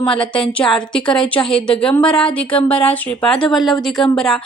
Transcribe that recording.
तुम्हाला त्यांची आरती करायची आहे. दिगंबरा दिगंबरा श्रीपाद वल्लभ दिगंबरा.